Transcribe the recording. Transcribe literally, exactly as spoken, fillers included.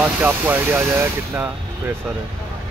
से आपको आइडिया आ जाएगा कितना प्रेशर है।